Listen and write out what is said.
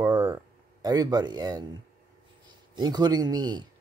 everybody, and including me.